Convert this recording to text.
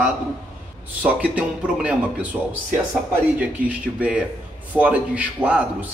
Só que tem um problema, pessoal. Se essa parede aqui estiver fora de esquadro,